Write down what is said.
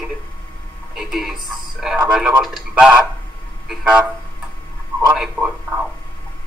It is available, but we have Honeypot now.